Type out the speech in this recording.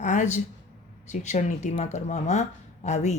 આ જ શિક્ષણ નીતિમાં કરવામાં આવી.